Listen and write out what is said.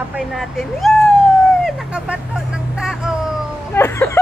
Apay natin. Yay! Nakabato ng tao.